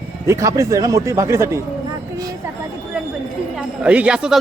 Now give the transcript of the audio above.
ही खापरीच आहे ना मोठी भाकरीसाठी? भाकरी, चपाती, पुरणपोळी तीन. ही गॅस.